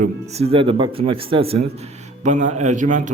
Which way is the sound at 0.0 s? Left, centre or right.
Right.